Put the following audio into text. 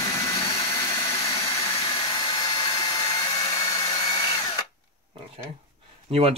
Okay. And you want to